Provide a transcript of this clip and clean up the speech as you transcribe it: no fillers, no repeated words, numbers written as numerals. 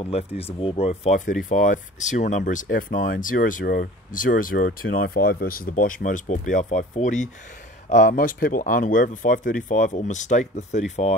On the left is the Walbro 535. Serial number is F90000295 versus the Bosch Motorsport BR540. Most people aren't aware of the 535 or mistake the 35